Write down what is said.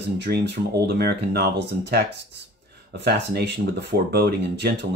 And dreams from old American novels and texts, a fascination with the foreboding and gentleness.